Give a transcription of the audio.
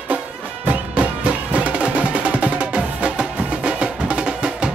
(no speech)